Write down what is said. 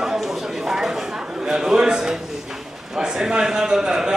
Vereadores, sem mais nada a tratar.